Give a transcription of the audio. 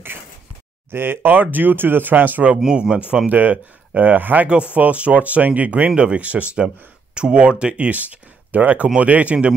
They are due to the transfer of movement from the Hagafell-Svartsengi-Grindavik system toward the east. They're accommodating the